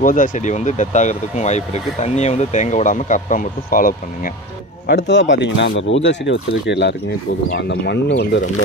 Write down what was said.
ரோஜா செடி வந்து டெத் ஆகிறதுக்கும் வாய்ப்பு இருக்குது. தண்ணியை வந்து தேங்க விடாமல் கரெக்டாக மட்டும் ஃபாலோ பண்ணுங்கள். அடுத்ததாக பார்த்தீங்கன்னா அந்த ரோஜா செடி வச்சுருக்க எல்லாருக்குமே பொதுவாக அந்த மண் வந்து ரொம்ப